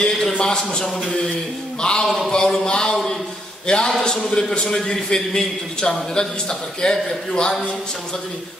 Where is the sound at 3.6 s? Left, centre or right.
Centre.